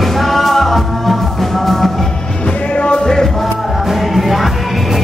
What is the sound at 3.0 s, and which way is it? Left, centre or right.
Music, centre.